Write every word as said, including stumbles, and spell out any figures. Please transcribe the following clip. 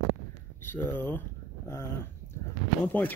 So, uh, one point three.